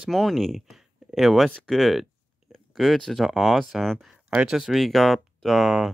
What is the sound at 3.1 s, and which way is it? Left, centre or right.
Speech, centre.